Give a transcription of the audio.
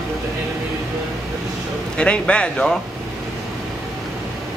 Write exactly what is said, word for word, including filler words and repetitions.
It ain't bad, y'all.